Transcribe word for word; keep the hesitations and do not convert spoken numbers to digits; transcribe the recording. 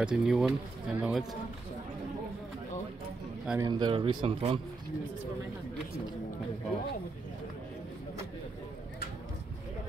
Pretty new one, I know it. I mean the recent one. Wow.